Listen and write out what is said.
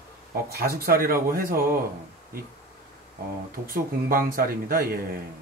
과숙살이라고 해서 독수 공방살입니다. 예.